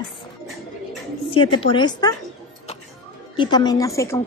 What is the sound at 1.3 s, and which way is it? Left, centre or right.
Speech, centre.